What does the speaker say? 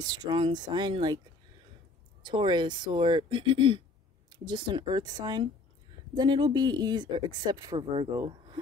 Strong sign like Taurus or just an earth sign, then it'll be easy, except for Virgo.